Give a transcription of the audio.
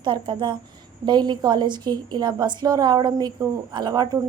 కదా డైలీ కాలేజ్కి, ఇలా బస్సులో రావడం మీకు అలవాటు.